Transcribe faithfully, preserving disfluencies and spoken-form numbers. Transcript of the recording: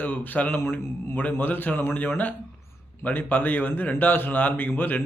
சரணம் முடி முடி முதல் சரணம் முடிஞ்ச உடனே மறுபடியும் பல்லவியை வந்து ரெண்டாவது சரணம் ஆரம்பிக்கும் போது ரெண்டு.